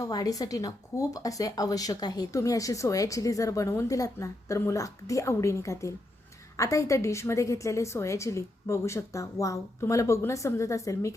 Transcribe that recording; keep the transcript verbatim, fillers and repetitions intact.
वाढीसाठी ना खूप असे आवश्यक आहे. तुम्ही अशी सोया चिली जर बनवून दिलात ना तर मुलं अगदी आवडीने खातील. आता इथं डिशमध्ये घेतलेले सोया चिली बघू शकता. वाव, तुम्हाला बघूनच समजत असेल मी.